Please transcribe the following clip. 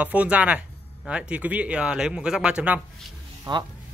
Phone ra này. Đấy, thì quý vị lấy một cái jack 3.5. Đó.